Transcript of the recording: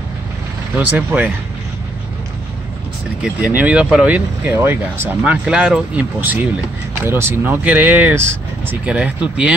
Entonces, pues, el que tiene oídos para oír, que oiga. O sea, más claro, imposible. Pero si no querés, si querés tu tiempo.